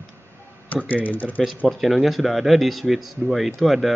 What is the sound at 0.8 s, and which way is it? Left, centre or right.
Speech, left.